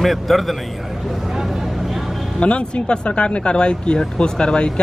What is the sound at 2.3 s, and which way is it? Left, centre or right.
Speech, left.